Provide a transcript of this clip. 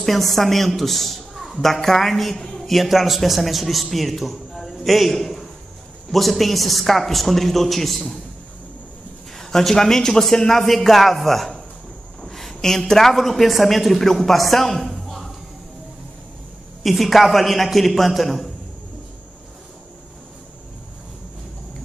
Pensamentos da carne e entrar nos pensamentos do Espírito. Ei, você tem esse escape, esconderijo do Altíssimo. Antigamente você navegava, entrava no pensamento de preocupação e ficava ali naquele pântano.